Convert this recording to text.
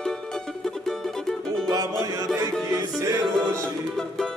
O amanhã tem que ser hoje.